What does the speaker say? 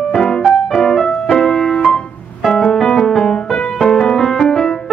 (no speech)